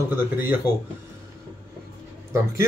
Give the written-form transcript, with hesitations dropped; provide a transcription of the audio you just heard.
Когда переехал там к